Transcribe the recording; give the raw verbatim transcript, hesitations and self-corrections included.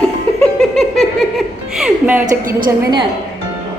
แมวจะกินฉันไหมเนี่ย